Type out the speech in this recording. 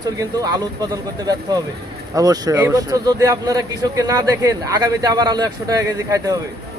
কিন্তু আলু উৎপাদন করতে ব্যর্থ হবে। অবশ্যই। এই বছর যদি আপনারা কৃষককে না দেখেন, আগামীতে আবার আলু 100 টাকা কেজি খাইতে হবে।